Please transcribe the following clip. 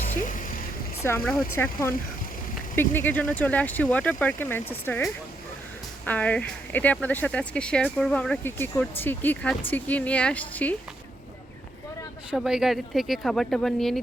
So আমরা হচ্ছে এখন পিকনিকের জন্য চলে আসছি ওয়াটার পার্কে ম্যানচেস্টারের। আর এটা আপনাদের সাথে আজকে শেয়ার করব আমরা কি কি করছি, কি খাচ্ছি, কি নিয়ে আসছি। সবাই গাড়ি থেকে খাবার টাবার নিয়ে।